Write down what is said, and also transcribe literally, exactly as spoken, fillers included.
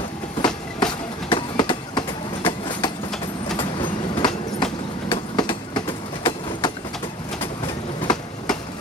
(no speech)